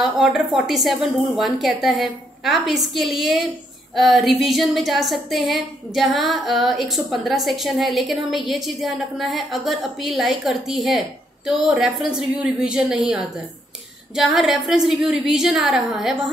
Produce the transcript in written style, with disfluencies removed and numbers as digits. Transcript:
Order 47 rule 1 कहता है। आप इसके लिए रिवीजन में जा सकते हैं जहां 115 सेक्शन है, लेकिन हमें ये चीज़ ध्यान रखना है, अगर अपील लाई करती है तो reference review revision नहीं आता है। जहां reference review revision आ रहा है वहां।